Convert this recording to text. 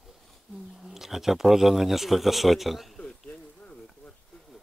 Хотя продано несколько сотен.